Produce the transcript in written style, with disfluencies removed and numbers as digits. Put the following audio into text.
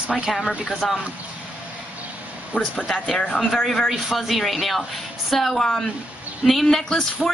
My camera because we'll just put that there. I'm very, very fuzzy right now. So, name necklace for